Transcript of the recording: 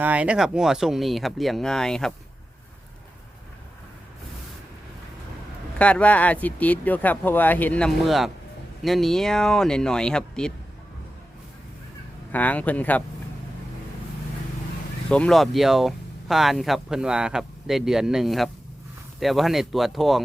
ง่ายนะครับงัวทรงนี้ครับเลี้ยงง่ายครับ คาดว่าอาจสิติดอยู่ครับ เพราะว่าเห็นน้ำเมือกเหนียวๆหน่อยๆครับ ติด หางเพิ่นครับ สมรอบเดียวผ่านครับเพิ่นว่าครับ ได้เดือนหนึ่งครับ แต่ว่าในตัวท้อง